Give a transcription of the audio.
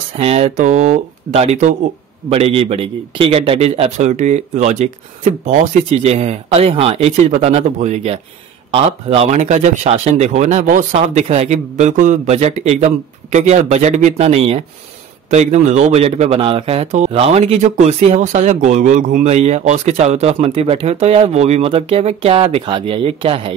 हैं तो दाढ़ी तो बढ़ेगी ही बढ़ेगी, ठीक है, that is absolutely logic. सिर्फ बहुत सी चीजें हैं। अरे हाँ, एक चीज बताना तो भूल गया, आप रावण का जब शासन देखोगे ना, बहुत साफ दिख रहा है कि बिल्कुल बजट एकदम, क्योंकि यार बजट भी इतना नहीं है तो एकदम लो बजट पे बना रखा है। तो रावण की जो कुर्सी है वो सारा गोल गोल घूम रही है और उसके चारों तरफ मंत्री बैठे हुए, तो यार वो भी मतलब क्या, क्या दिखा दिया, ये क्या है।